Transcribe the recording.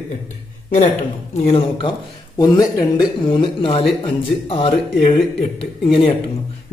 8, ഇങ്ങനെ എട്ടെണ്ണം. ഇങ്ങനെ നോക്കാം. 1 2 3 4 5 6 7 8, ഇങ്ങനെ എട്ടെണ്ണം.